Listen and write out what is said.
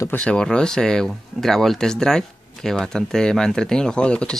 Pues se borró y se grabó el test drive, que es bastante más entretenido. Los juegos de coche.